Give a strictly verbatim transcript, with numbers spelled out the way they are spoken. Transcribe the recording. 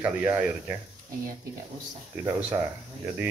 Kali ya airnya. Iya, tidak usah. Tidak usah. Jadi.